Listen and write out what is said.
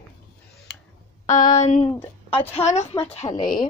And I turn off my telly.